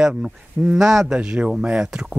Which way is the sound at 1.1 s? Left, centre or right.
Centre.